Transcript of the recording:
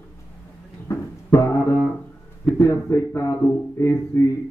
Para ter aceitado esse